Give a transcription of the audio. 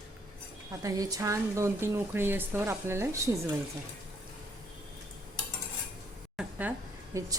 आता हे छान 2-3 उकळी येस्तोवर आपल्याला शिजवायचं आहे. आता हे.